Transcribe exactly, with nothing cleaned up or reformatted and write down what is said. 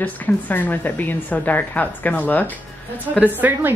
Just concerned with it being so dark, how it's gonna look. But it's certainly